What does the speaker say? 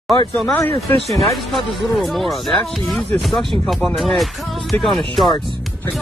Alright, so I'm out here fishing. I just caught this little remora. They actually use this suction cup on their head to stick on the sharks.